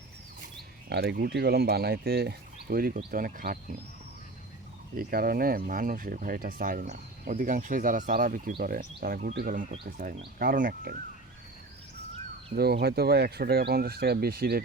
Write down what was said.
আর এই গুটি কলম বানাইতে, তৈরি করতে অনেক খাটনি, এই কারণে মানুষ ভাই এটা চায় না। অধিকাংশই যারা চারা বিক্রি করে তারা গুটি কলম করতে চায় না। কারণ একটাই, যে হয়তো বা 100 টাকা 50 টাকা বেশি রেট।